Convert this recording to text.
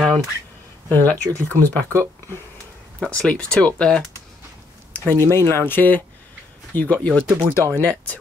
Down and electrically comes back up. That sleeps two up there. Then your main lounge here, you've got your double dinette.